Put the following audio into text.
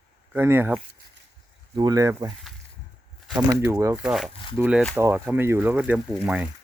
ก็เนี่ยครับ ดูแลไป ถ้ามันอยู่แล้วก็ดูแลต่อ ถ้าไม่อยู่แล้วก็เตรียมปลูกใหม่